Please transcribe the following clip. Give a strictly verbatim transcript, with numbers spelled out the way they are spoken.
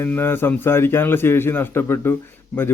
ഇന്ന് സംസാരിക്കാനുള്ള ശേഷി നഷ്ടപ്പെട്ടു.